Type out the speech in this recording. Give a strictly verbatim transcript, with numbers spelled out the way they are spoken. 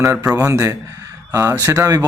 ওনার প্রবন্ধে, সেটা আমি।